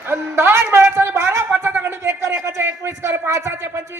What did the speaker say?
अंधार मिळायचा आणि 12 पाचाचा गणित, 1 कर एकाचे 21 कर पाचाचे 25.